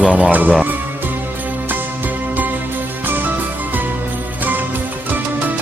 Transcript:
Damarda.